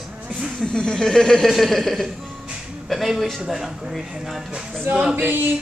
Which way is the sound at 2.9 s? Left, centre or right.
Centre.